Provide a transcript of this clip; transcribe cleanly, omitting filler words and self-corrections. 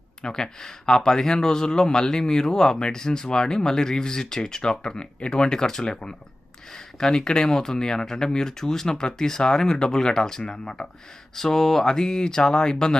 Okay. ఆ 15 రోజుల్లో మళ్ళీ మీరు ఆ మెడిసిన్స్ వాడి మళ్ళీ రీవిజిట్ చేయొచ్చు డాక్టర్ని, ఎటువంటి ఖర్చు లేకుండా. కానీ ఇక్కడ ఏమవుతుంది అన్నట్టంటే మీరు చూసిన ప్రతిసారి మీరు డబ్బులు కట్టాల్సిందే అనమాట. సో అది చాలా ఇబ్బంది.